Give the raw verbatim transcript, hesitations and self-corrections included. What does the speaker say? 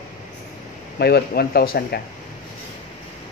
May one thousand ka.